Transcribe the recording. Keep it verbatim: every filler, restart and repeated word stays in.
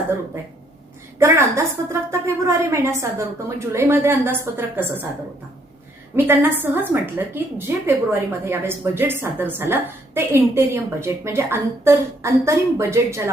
सादर होत आहे? कारण अंदाजपत्रक तर फेब्रुवारी महिन्यात सादर होतं, मग जुलैमध्ये अंदाजपत्रक कसं सादर होतं? मी त्यांना सहज म्हटलं की जे फेब्रुवारीमध्ये यावेळेस बजेट सादर झालं ते इंटेरियम बजेट, म्हणजे अंतर अंतरिम बजेट ज्याला.